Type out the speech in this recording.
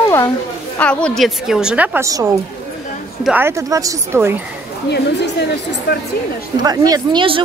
А, вот детский уже, да, пошел? Да, а это 26-й. Не, ну здесь, наверное, все спортивное. Нет, мне же.